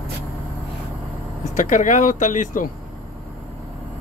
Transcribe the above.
Está cargado, está listo.